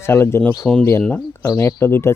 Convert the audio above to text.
চালের জন্য ফোন দিয়েন না, কারণ একটা দুইটা।